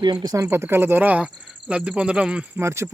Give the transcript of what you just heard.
PM Kisan పథకాల ద్వారా లబ్ధి పొందడం.